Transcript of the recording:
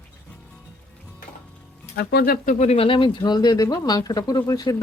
আর পর্যাপ্ত পরিমাণে আমি ঝোল দিয়ে দেবো। মাংসটা পুরোপুরি সেদ্ধ।